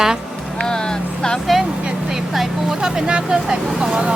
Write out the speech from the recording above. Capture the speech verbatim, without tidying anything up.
เอ่อสามเส้นเจ็ดสิบใส่ปูถ้าเป็นหน้าเครื่องใส่ปูกล่องละ